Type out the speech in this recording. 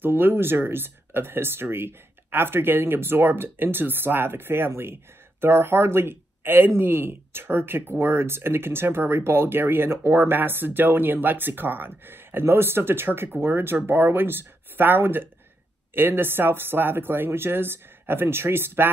The losers of history after getting absorbed into the Slavic family. There are hardly any Turkic words in the contemporary Bulgarian or Macedonian lexicon, and most of the Turkic words or borrowings found in the South Slavic languages have been traced back.